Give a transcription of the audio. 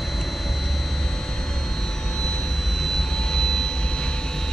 (no speech)